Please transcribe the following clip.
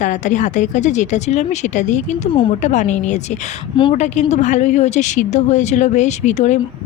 তাড়াতাড়ি হাতের কাছে যেটা ছিল আমি সেটা দিয়ে কিন্তু মোমোটা বানিয়ে নিয়েছি। মোমোটা কিন্তু ভালোই হয়েছে, সিদ্ধ হয়েছিল বেশ, ভিতরে।